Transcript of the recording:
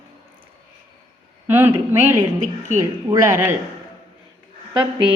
3. மேலிருந்து கீழ் உளறல். இப்போ.